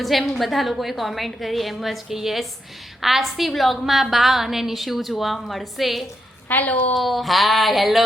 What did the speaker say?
જેમ બધા લોકોએ કોમેન્ટ કરી એમ જ કે યસ, આજથી વ્લોગમાં બા અને નિશુ જોવા મળશે. Hello. Hi, hello.